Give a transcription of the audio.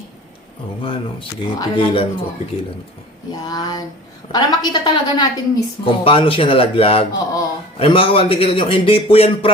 Oo nga, no. Sige, Oo, alalayan pigilan ko, mo. Pigilan ko. Yan. Para makita talaga natin mismo. Kung paano siya nalaglag. Oo. Ay mga kawante, kita nyo, hindi po yan.